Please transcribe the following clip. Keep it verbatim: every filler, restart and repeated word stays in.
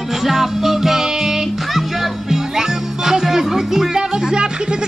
Жабките? Какви звуци издават жабките? Да.